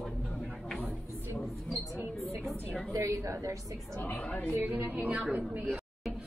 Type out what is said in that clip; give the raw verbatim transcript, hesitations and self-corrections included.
Six, fifteen, sixteen. There you go. There's sixteen. So you're gonna hang out with me.